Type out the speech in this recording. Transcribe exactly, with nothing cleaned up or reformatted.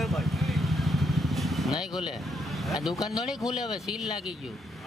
નહીં ખુલે આ દુકાન થોડી ખુલે હવે, સીલ લાગી ગયું.